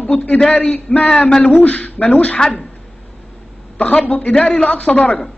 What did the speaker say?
تخبط اداري ما ملهوش حد، تخبط اداري لأقصى درجه.